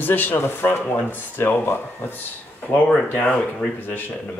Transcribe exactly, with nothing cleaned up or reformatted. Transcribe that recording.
Position of the front one still, but let's lower it down. We can reposition it in a minute.